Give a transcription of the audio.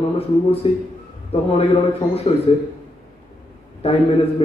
আমরা শুরু করছি তখন অনেকের অনেক সমস্যা হয়েছে, টাইম ম্যানেজমেন্ট।